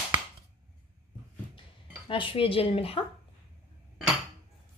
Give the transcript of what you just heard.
مع شوية ديال الملحة.